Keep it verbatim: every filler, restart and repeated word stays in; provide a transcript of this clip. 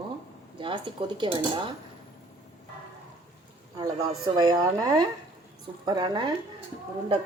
ஜாஸ்தி கொதிக்க வேண்டாம். அவ்வளோதான், சுவையான சூப்பரான உருண்டை.